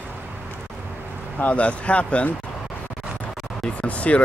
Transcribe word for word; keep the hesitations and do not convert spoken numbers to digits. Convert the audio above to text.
how that happened. You can see.